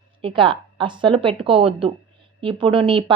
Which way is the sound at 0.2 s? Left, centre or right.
Right.